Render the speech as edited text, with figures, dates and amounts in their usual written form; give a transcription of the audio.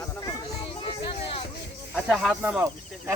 আচ্ছা, হাত নামাও।